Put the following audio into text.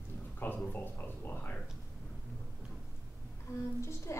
Cause of a false positive a lot higher. Just to